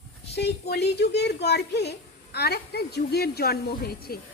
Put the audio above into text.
সেই কলিযুগের গর্ভে আর একটা যুগের জন্ম হয়েছে।